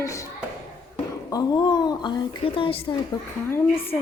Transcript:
Oo arkadaşlar, bakar mısınız?